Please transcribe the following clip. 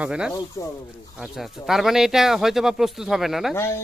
হবে না? আরো উঁচু হবে গরু। আচ্ছা আচ্ছা, তার মানে এটা হয়তো বা প্রস্তুত হবে না, না? না।